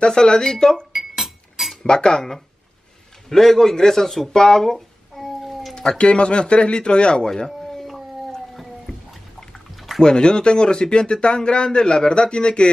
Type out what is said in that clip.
Está saladito, bacán, ¿no? Luego ingresan su pavo. Aquí hay más o menos 3 litros de agua, ¿ya? Bueno, yo no tengo recipiente tan grande. La verdad tiene que